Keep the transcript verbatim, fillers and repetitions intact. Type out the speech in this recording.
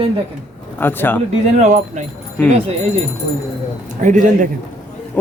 দেখেন। আচ্ছা। এগুলো ডিজাইনের অভাব নাই, ঠিক আছে? এই যে এই ডিজাইন দেখেন।